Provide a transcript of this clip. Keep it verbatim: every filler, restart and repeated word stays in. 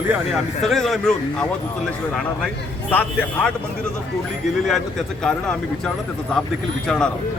आणि आम्ही सगळेजण मिळून आवाज उचलल्याशिवाय राहणार नाही. सात ते आठ मंदिरं जर तोडली गेलेली आहेत, तर त्याचं कारण आम्ही विचारणार, त्याचा जाब देखील विचारणार आहोत.